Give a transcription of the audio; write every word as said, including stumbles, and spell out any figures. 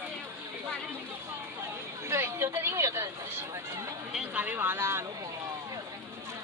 对，有的因为有的人只喜欢吃。聽晒你話啦，老婆。